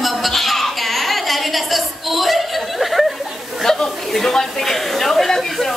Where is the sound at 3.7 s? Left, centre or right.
Centre.